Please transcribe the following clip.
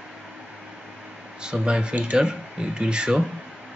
So by filter it will show.